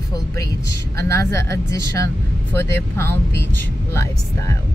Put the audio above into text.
Bridge, another addition for the Palm Beach lifestyle.